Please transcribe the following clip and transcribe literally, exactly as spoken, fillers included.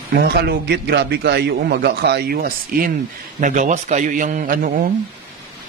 Mga kalugit, grabe kayo, oh, maga kayo, as in, nagawas kayo yung ano oh.